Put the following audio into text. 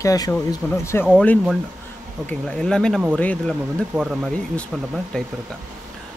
Kesho use பண்ணுறோம். So all in one, ஓகேங்களா? எல்லாமே நம்ம ஒரே இதில் நம்ம வந்து போடுற மாதிரி யூஸ் பண்ணுற மாதிரி டைப் இருக்கா.